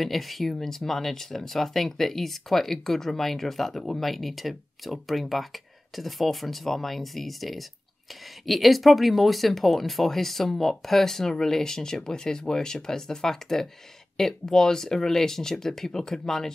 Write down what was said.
If humans manage them. So I think that he's quite a good reminder of that, that we might need to sort of bring back to the forefront of our minds these days. He is probably most important for his somewhat personal relationship with his worshippers, the fact that it was a relationship that people could manage.